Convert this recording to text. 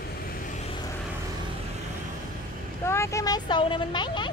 Coi cây mai xù này mình bán giá.